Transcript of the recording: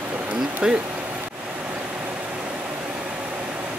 Berhenti.